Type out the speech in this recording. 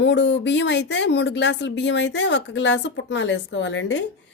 3 బియ్యం అయితే 3 గ్లాసులు బియ్యం అయితే 1 గ్లాసు పుట్నాలు వేసుకోవాలండి.